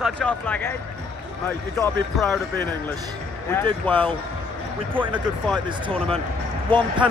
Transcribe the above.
Touch our flag, eh? Mate, you've got to be proud of being English. We did well. We put in a good fight this tournament. One penalty.